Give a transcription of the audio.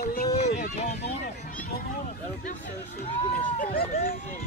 Yeah, go in the water. Go in the water. That'll be so sweet.